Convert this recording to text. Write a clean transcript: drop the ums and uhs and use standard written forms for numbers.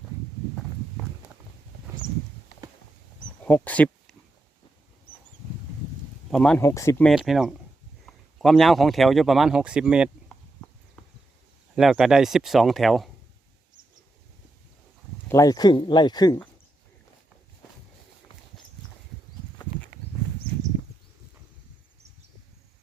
60 ประมาณ 60 เมตรพี่น้อง ความยาวของแถวอยู่ประมาณ 60 เมตร แล้วก็ได้ 12 แถว ไร่ครึ่ง ไร่ครึ่ง